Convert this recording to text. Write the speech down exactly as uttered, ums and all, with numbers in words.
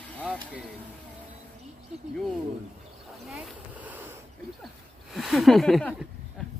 Okay. Yun. Next.